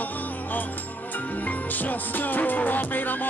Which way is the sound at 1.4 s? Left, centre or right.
Left.